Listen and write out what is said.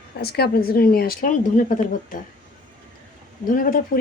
আজকে আপনাদের জন্য নিয়ে আসলাম ধনে পাতার ভর্তা। ধনে পাতা।